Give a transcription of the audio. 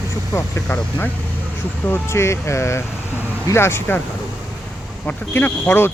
শুক্র অর্থের কারক নয়, শুক্র হচ্ছে বিলাসিতার কারক, অর্থাৎ কিনা খরচ।